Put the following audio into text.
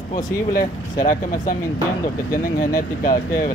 Posible? ¿Será que me están mintiendo que tienen genética de qué?